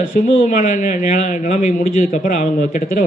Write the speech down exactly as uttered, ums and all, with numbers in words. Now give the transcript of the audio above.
சுமூகமான நிலைமை முடிஞ்சதுக்கப்புறம் அவங்க கிட்டத்தட்ட.